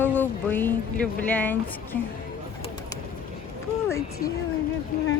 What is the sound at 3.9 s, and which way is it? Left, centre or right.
Speech, centre.